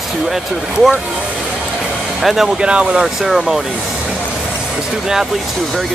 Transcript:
To enter the court, and then we'll get on with our ceremonies. The student athletes do a very good